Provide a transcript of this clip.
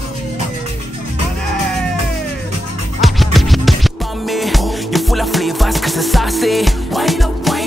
On me, you full of flavors 'cause it's saucy. Wine up, wine.